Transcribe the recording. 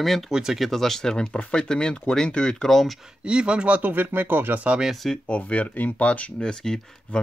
8 saquetas acho que servem perfeitamente, 48 cromos, e vamos lá então ver como é que corre. Já sabem, se houver empates a seguir vamos.